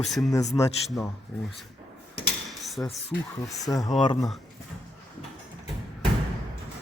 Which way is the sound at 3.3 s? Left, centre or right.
Centre.